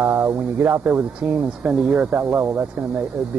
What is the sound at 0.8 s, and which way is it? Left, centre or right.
Speech, right.